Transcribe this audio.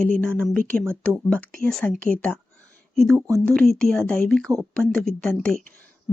ಮೇಲಿನ ನಂಬಿಕೆ ಮತ್ತು ಭಕ್ತಿಯ ಸಂಕೇತ. ಇದು ಒಂದು ರೀತಿಯ ದೈವಿಕ ಒಪ್ಪಂದವಿದ್ದಂತೆ.